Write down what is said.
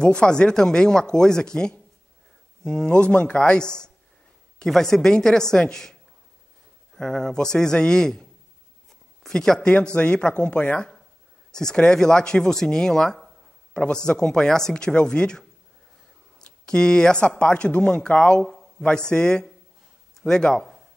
Vou fazer também uma coisa aqui nos mancais que vai ser bem interessante. Vocês aí fiquem atentos aí para acompanhar. Se inscreve lá, ativa o sininho lá para vocês acompanhar assim que tiver o vídeo. Que essa parte do mancal vai ser legal.